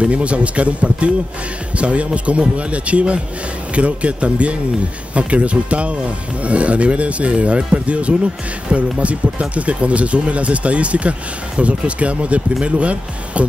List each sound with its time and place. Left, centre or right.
0.0 s speech: right